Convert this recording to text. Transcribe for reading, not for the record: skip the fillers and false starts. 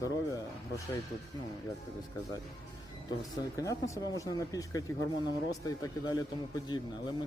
Здоров'я, грошей тут, ну, як тобі сказати. То все, понятно, себе можна напічкати і гормоном росту і так і далі, тому подібне. Але ми